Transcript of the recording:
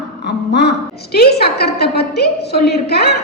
அம்மா. ஸ்ரீ சக்கரத்தை பத்தி சொல்லியிருக்கேன்.